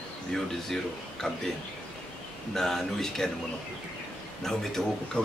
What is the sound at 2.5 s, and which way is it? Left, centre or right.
Speech, centre.